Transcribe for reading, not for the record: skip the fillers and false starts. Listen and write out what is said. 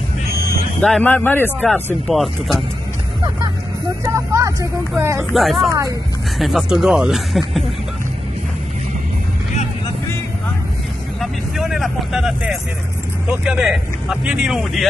Dai, Mario è scarso in porto tanto. Non ce la faccio con questo. Dai, hai fatto gol. Ragazzi, la missione l'ha portata a termine. Tocca a me, a piedi nudi.